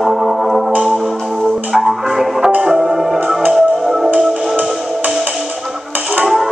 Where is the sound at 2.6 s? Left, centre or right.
Right.